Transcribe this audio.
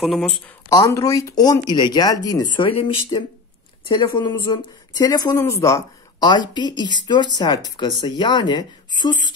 Telefonumuz Android 10 ile geldiğini söylemiştim. Telefonumuzda IPX4 sertifikası, yani su.